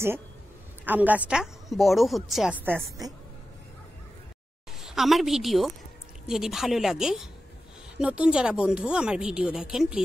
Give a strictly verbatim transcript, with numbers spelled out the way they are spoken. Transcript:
আম গাছটা বড় হচ্ছে আস্তে আস্তে। আমার ভিডিও যদি ভালো লাগে, নতুন যারা বন্ধু আমার ভিডিও দেখেন, প্লিজ।